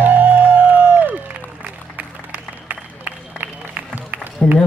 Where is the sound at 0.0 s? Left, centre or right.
Right.